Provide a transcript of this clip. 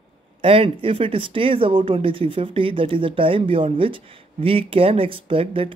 And if it stays above 2350, that is the time beyond which we can expect that